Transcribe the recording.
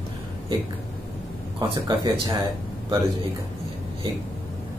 एक कॉन्सेप्ट काफ़ी अच्छा है, पर एक।